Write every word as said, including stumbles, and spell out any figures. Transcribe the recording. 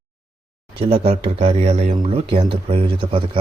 జిల్లా కలెక్టర్ కార్యాలయంలో కేంద్ర ప్రాయోజిత పథకాల.